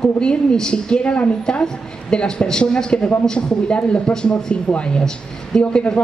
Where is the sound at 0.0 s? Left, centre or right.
Left.